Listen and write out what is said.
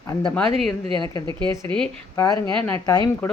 அந்த மாதிரி இருந்தது எனக்கு அந்த கேசரி. பாருங்கள், நான் டைம் கூட.